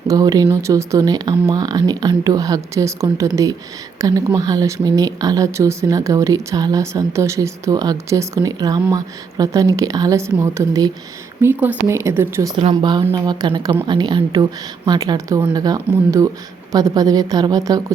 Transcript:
గౌరీను చూస్తూనే అమ్మ అని అంటూ హగ్ చేసుకుంటుంది. కనక మహాలక్ష్మిని అలా చూసిన గౌరీ చాలా సంతోషిస్తూ హగ్ చేసుకుని, రామ్మ వ్రతానికి ఆలస్యం అవుతుంది, మీకోసమే ఎదురు చూస్తున్నాం, బాగున్నావా కనకం అని అంటూ మాట్లాడుతూ ఉండగా ముందు పద పదవే తర్వాత.